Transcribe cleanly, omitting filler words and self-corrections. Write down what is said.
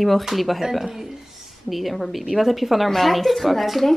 Die mogen jullie wel hebben. Die zijn voor Bibi. Wat heb je van Armani Ga ik dit gepakt? Gebruiken, denk